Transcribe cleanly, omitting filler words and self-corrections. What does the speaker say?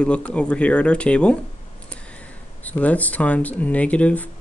We look over here at our table. So that's times negative